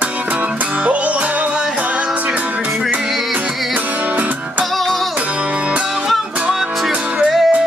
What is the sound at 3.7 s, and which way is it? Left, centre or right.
Music, right.